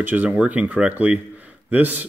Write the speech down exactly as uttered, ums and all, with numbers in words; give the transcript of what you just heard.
Isn't working correctly. This